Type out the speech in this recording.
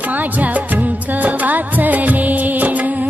माझ्या कुंकवाचं लेण.